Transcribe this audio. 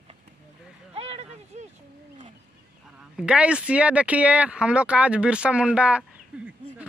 Guys ये देखिए हम लोग आज बिरसा मुंडा।